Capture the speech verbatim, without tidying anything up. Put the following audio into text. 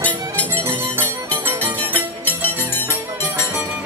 (no speech)